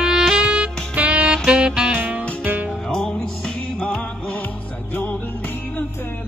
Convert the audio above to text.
I only see my goals. I don't believe in failure.